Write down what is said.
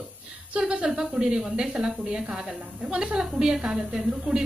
ಸ್ವಲ್ಪ ಸ್ವಲ್ಪ ಕುಡೀರಿ, ಒಂದೇ ಸಲ ಕುಡಿಯಕ್ಕಾಗಲ್ಲ ಅಂದ್ರೆ ಒಂದೇ ಸಲ ಕುಡಿಯಕ್ಕಾಗತ್ತೆ ಅಂದ್ರೂ ಕುಡೀರಿ.